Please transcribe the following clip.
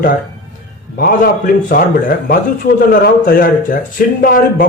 மாதா film சார்பில் மதுசூதன ராவ் தயாரித்த சின்மாரி.